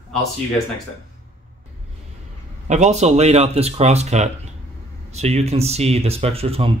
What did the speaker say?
I'll see you guys next time. I've also laid out this crosscut so you can see the Spectratone